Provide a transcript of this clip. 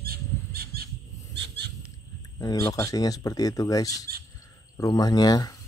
Ini lokasinya seperti itu guys, rumahnya.